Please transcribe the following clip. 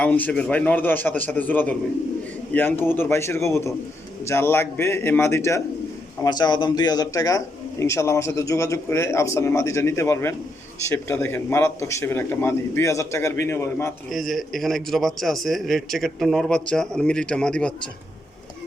Round শেপের ভাই, নর দেওয়ার সাথে সাথে জোড়া ধরবে। ইয়াং কবুতর, 22-এর কবুতর, যার লাগবে এই মাদিটা আমার চাওয়া দাম 2000 টাকা। ইনশাল্লাহ আমার সাথে যোগাযোগ করে আফসানের মাদিটা নিতে পারবেন। শেপটা দেখেন, মারাত্মক শেপের একটা মাদি, 2000 টাকার বিনিময়ে মাত্র। এই যে এখানে এক জোড়া বাচ্চা আছে, রেড চেকেরটা নর বাচ্চা আর মিলিটা মাদি বাচ্চা।